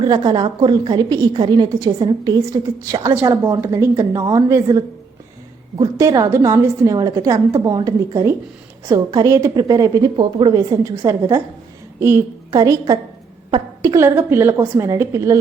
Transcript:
రకాల ఆకుకూరలు కలిపి ఈ కర్రీని అయితే చేశాను. టేస్ట్ అయితే చాలా చాలా బాగుంటుందండి. ఇంకా నాన్ వెజ్ గుర్తే రాదు, నాన్ వెజ్ తినే వాళ్ళకైతే అంత బాగుంటుంది ఈ curry. So curry అయితే ప్రిపేర్ అయిపోయింది. పోపు కూడా వేసాను చూసారు కదా. ఈ కర్రీ పర్టికులర్గా పిల్లల కోసమేనండి. పిల్లలు.